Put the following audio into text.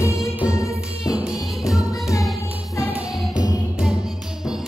तुलसी की धूप नहीं सहेगी। प्रतिदिन।